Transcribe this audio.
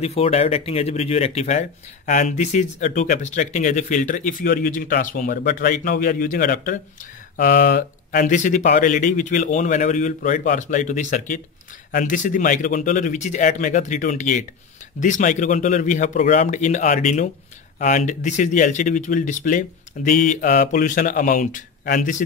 The four diode acting as a bridge rectifier, and this is a two capacitor acting as a filter if you are using transformer, but right now we are using adapter. And this is the power LED which will on whenever you will provide power supply to the circuit. And this is the microcontroller which is ATmega 328. This microcontroller we have programmed in Arduino, and this is the LCD which will display the pollution amount, and this is